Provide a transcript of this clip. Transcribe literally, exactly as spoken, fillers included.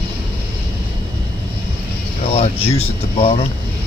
Got a lot of juice at the bottom.